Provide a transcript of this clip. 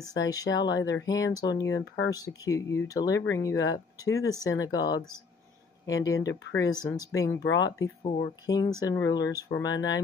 They shall lay their hands on you and persecute you, delivering you up to the synagogues and into prisons, being brought before kings and rulers for my name's